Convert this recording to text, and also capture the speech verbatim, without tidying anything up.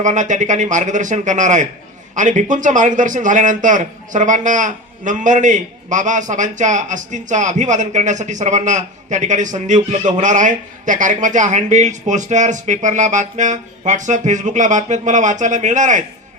सर्वांना त्या ठिकाणी मार्गदर्शन करणार आहेत आणि भिक्खूंचं मार्गदर्शन झाल्यानंतर सर्वांना नंबरने बाबासाहेबांच्या अस्थिंचा अभिवादन करण्यासाठी सर्वांना त्या ठिकाणी संधी उपलब्ध होणार आहे. त्या कार्यक्रमाच्या हँडबिल्स, पोस्टर्स, पेपरला बातम्या, व्हॉट्सअप, फेसबुकला बातम्या तुम्हाला वाचायला मिळणार आहेत.